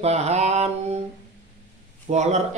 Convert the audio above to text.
Bahan boiler.